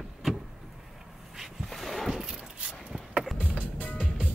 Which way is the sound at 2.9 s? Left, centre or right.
Right.